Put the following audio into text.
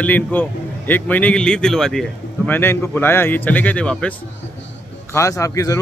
इनको एक महीने की लीव दिलवा दी है। तो मैंने इनको बुलाया, ये चले गए थे वापस। खास आपकी ज़रूरत।